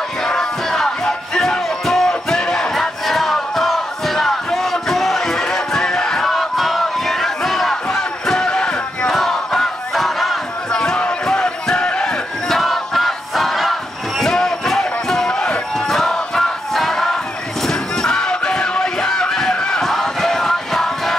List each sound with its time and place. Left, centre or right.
0.2 s music: centre
9.1 s battle cry: centre
10.7 s a sound: centre
11.0 s battle cry: centre
12.4 s crowd: centre
15.9 s music: centre
17.6 s a sound: centre